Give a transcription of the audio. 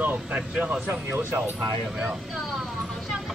肉，感觉好像牛小排，有没有？真的，好像。